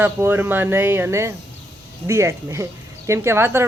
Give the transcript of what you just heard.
પોરમાં નહીં અને દિયાત મેં, કેમ કે વાતાવરણ.